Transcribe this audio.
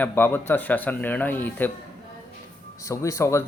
बाबतचा शासन निर्णय इथे 26 ऑगस्ट.